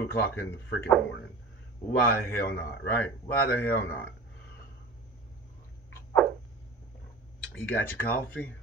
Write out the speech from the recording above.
O'clock in the freaking morning. Why the hell not, right? Why the hell not? You got your coffee?